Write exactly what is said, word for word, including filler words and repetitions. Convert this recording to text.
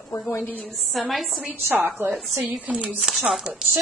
We're going to use semi-sweet chocolate, so you can use chocolate chip.